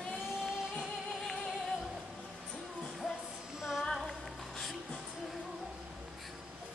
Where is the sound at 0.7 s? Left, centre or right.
Centre.